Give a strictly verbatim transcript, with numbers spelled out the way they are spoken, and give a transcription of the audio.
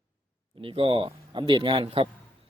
วันนี้ก็อัปเดตงานครับ